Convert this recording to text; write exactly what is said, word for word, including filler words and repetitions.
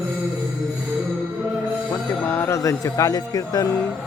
कोणते महाराजांचे कालेज कीर्तन.